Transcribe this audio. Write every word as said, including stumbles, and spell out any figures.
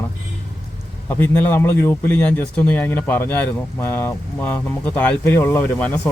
അപ്പോൾ ഇന്നലെ നമ്മൾ ഗ്രൂപ്പിൽ ഞാൻ ജസ്റ്റ് ഒന്ന് ഞാൻ ഇങ്ങനെ പറഞ്ഞായിരുന്നു, നമുക്ക് താല്പര്യമുള്ളവർ മനസ്സ്.